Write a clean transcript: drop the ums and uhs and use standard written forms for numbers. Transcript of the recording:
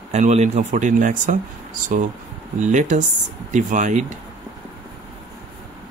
Annual income 14 lakh छ। So let us divide.